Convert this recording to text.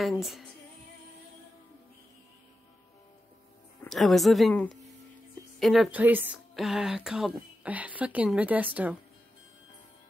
And I was living in a place called fucking Modesto.